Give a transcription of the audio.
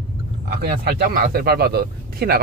아, 그냥 살짝만 악셀 밟아도 티 나가.